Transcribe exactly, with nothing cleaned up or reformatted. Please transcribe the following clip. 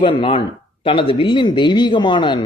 நாண் தனது வில்லின் தெய்வீகமான.